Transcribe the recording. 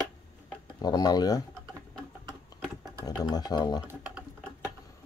Normal ya, nggak ada masalah.